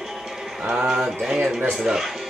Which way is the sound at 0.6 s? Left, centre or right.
Centre.